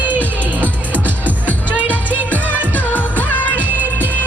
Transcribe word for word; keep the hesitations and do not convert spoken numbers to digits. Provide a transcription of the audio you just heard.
চড়াছি কত গাড়িতে।